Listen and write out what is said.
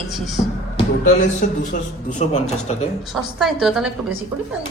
Total এসছে 250 টাকায়। সস্তায় তো, তাহলে একটু বেশি করে।